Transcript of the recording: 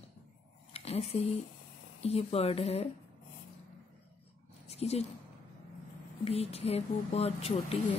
ऐसे ही ये बर्ड है, इसकी जो बीक है वो बहुत छोटी है।